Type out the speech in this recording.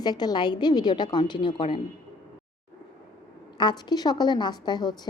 একটা লাইক দিয়ে ভিডিওটা কন্টিনিউ করেন। আজকে সকালে নাস্তায় হচ্ছে।